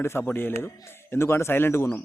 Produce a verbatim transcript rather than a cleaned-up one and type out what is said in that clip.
Support చేయలేదు. ఎందుకంటే సైలెంట్గా ఉన్నాం.